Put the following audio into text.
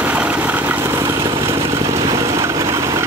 (no speech)